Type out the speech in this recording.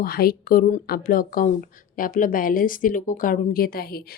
Hack करून आपलं account, आपलं बॅलन्स ते लोक काढून घेत आहे.